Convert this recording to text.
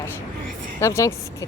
Ne yapacaksın ki?